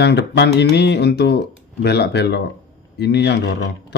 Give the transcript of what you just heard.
Yang depan ini untuk belok-belok, ini yang dorong.